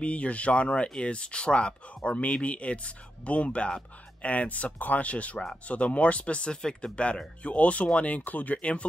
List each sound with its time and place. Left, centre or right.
0.0 s speech: left
6.5 s speech: centre
7.4 s speech: left